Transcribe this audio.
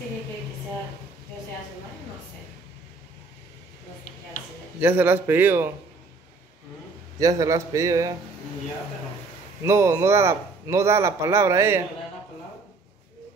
Que quiere que yo sea su novia, no sé. No sé qué hacer. ¿Ya se la has pedido? Ya se la has pedido ya. Ya, pero No da la palabra a ella. No da la palabra.